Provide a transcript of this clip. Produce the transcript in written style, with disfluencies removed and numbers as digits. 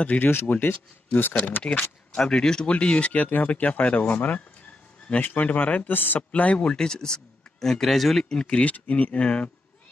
Reduced voltage use करेंगे, ठीक है। अब reduced voltage use किया तो यहाँ पे क्या फ़ायदा होगा हमारा। नेक्स्ट पॉइंट हमारा है the supply voltage is gradually increased in।